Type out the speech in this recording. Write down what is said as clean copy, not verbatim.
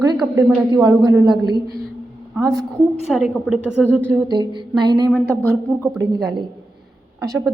सगळे कपडे मला ती वाळू घालू लागली. आज खूप सारे कपडे तसंच धुतले होते, नाही नाही म्हणता भरपूर कपडे निघाले. अशा.